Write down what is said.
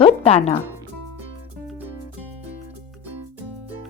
দানা।